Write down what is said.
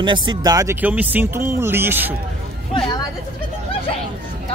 Nessa idade aqui eu me sinto um lixo. Ué, a Larissa devia ter com a gente.